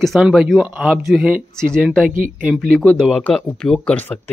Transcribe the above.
किसान भाइयों, आप जो है सिजेंटा की एम्प्लिगो दवा का उपयोग कर सकते।